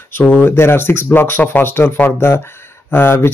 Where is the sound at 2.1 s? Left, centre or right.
Left.